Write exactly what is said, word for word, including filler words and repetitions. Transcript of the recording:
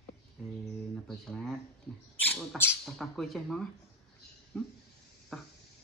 អេណាបើឆ្លាតអូតោះតោះតោះអង្គុយចេះមកតោះ។